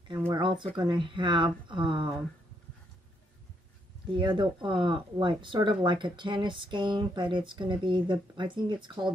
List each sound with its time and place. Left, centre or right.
0.3 s speech: centre
4.1 s speech: centre